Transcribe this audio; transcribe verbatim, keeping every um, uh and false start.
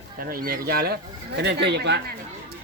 แต่นั่นอีเมลก็ยาแล้วคะแนนเจออย่างปะ